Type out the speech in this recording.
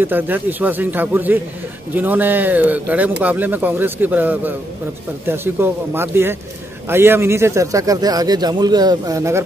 अध्यक्ष ईश्वर सिंह ठाकुर जी, जिन्होंने कड़े मुकाबले में कांग्रेस की प्रत्याशी को मात दी है। आइए हम इन्हीं से चर्चा करते हैं। आगे जामुल नगर।